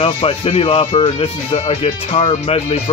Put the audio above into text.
By Cyndi Lauper, and this is a guitar medley.